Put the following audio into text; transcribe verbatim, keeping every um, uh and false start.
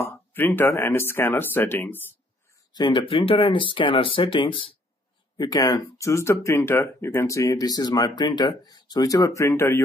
Printer and scanner settings. So in the printer and scanner settings, you can choose the printer. You can see this is my printer. So whichever printer you